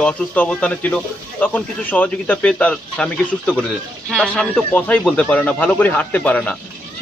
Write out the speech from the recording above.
অসুস্থ অবস্থানে ছিল, তখন কিছু সহযোগিতা পেয়ে তার স্বামীকে সুস্থ করে দিলেন। তার স্বামী তো কথাই বলতে পারে না, ভালো করে হাঁটতে পারে না।